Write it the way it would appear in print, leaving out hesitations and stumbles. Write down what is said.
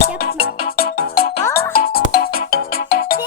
Yapma. Ah!